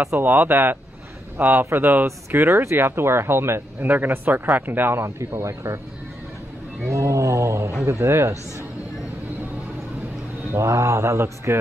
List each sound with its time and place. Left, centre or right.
0.2 s a man's voice: right
3.8 s a man's voice: right
5.4 s speech: right
6.9 s speech: right
10.7 s speech: right